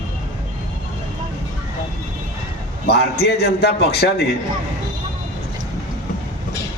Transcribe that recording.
भारतीय जनता पक्षाने.